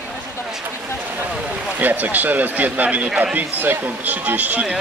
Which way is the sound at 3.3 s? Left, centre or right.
Right.